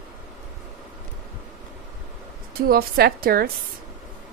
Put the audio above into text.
Two of Scepters.